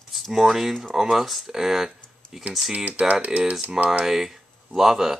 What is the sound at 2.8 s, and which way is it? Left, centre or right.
Speech, right.